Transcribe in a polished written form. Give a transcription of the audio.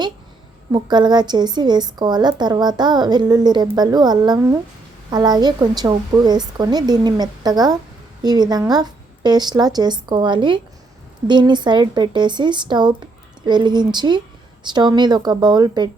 ముక్కలుగా చేసి వేసుకోవాలి. తర్వాత వెల్లుల్లి రెబ్బలు, అల్లము, అలాగే కొంచెం ఉప్పు వేసుకొని దీన్ని మెత్తగా ఈ విధంగా పేస్ట్లా చేసుకోవాలి. దీన్ని సైడ్ పెట్టేసి స్టవ్ వెలిగించి స్టవ్ మీద ఒక బౌల్ పెట్టి.